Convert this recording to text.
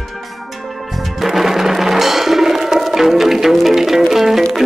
(no speech)